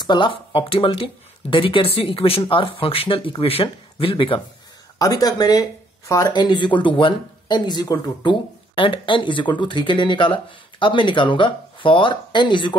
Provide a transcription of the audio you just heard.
Of optimality, the recursive equation or functional equation will become. अभी तक मैंने for n is equal to 1, n is equal to 2 and n is equal to 3 के लिए निकाला। अब मैं निकालूंगा for n is equal